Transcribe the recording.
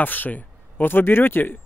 Вот вы берете.